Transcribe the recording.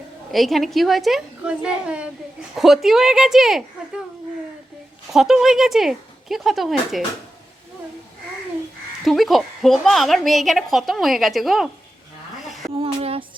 এইখানে কি হয়েছে? ক্ষতি হয়ে গেছে, খতম হয়ে গেছে। কি খতম হয়েছে? তুমি হোমা, আমার মেয়ে এখানে খতম হয়ে গেছে গো। আমরা আসছি।